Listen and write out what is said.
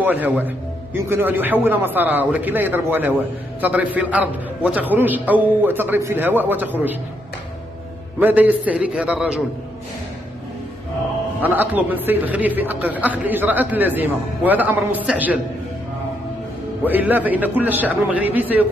الهواء، يمكن أن يحول مسارها ولكن لا يضربها الهواء. تضرب في الأرض وتخرج أو تضرب في الهواء وتخرج. ماذا يستهلك هذا الرجل؟ أنا أطلب من السيد الخليفي أخذ الإجراءات اللازمة، وهذا أمر مستعجل، وإلا فإن كل الشعب المغربي سيكون.